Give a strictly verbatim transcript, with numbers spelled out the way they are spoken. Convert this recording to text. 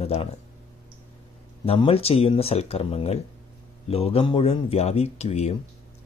എന്നതാണ്. നമ്മൾ ചെയ്യുന്ന സൽക്കർമ്മങ്ങൾ ലോകം മുഴുവൻ വ്യാപിക്കുകയും.